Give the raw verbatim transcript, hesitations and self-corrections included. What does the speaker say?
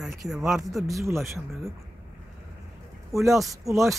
Belki de vardı da biz ulaşamıyorduk. Ulaş, ulaş.